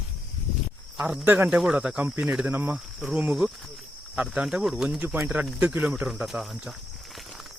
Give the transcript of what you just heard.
ಅರ್ಧ ಗಂಟೆ ಬೋಡತ ಕಂಪನಿ ಹಿಡಿದು ನಮ್ಮ ರೂಮಿಗೂ ಅರ್ಧ ಗಂಟೆ ಬೋಡು. 1.2 ಕಿಲೋಮೀಟರ್ ಉಂಟತ ಅಂಚ.